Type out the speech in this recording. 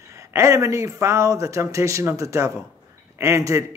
Adam and Eve followed the temptation of the devil and did